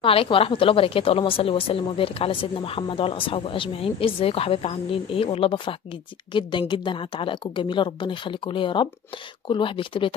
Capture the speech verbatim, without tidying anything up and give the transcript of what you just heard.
عليكم ورحمة الله وبركاته، اللهم صل وسلم وبارك على سيدنا محمد وعلى أصحابه أجمعين. ازيكم يا حبايبي، عاملين إيه؟ والله بفرح جد- جدا جدا على تعليقاتكم الجميلة، ربنا يخليكم ليا يا رب. كل واحد بيكتب لي.